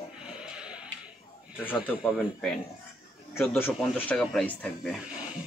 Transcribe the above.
এটার সাথেও পাবেন প্যান্ট। 1450 টাকা প্রাইস থাকবে।